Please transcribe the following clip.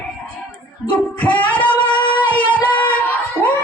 दुःख अडवायला.